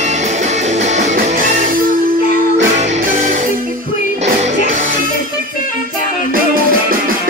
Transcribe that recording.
Mississippi Queen, down in Mississippi, down in New Orleans.